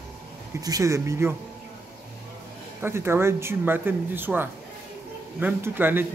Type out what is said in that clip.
Ils touchaient des millions. Quand tu travailles du matin, midi, soir, même toute l'année, tu